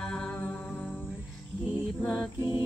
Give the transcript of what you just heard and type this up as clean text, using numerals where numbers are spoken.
Keep looking.